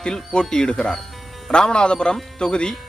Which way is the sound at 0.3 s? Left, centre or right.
Left.